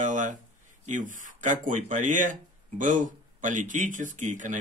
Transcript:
И в какой поре был политический, экономический.